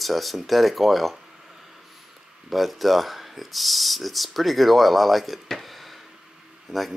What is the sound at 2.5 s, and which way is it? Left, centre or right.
Speech, centre.